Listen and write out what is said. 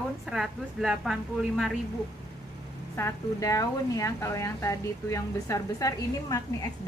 185.000 satu daun ya. Kalau yang tadi itu yang besar-besar, ini Magni X